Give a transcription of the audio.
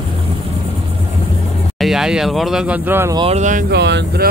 Ahí, ahí, el gordo encontró, el gordo encontró.